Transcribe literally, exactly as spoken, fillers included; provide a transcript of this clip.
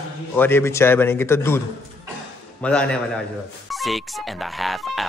और ये भी चाय बनेगी तो दूध, मज़ा आने वाला है आज रात। Six and a half.